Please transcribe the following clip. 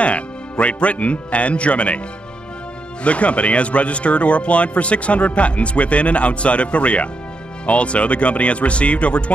Japan, Great Britain, and Germany. The company has registered or applied for 600 patents within and outside of Korea. Also, the company has received over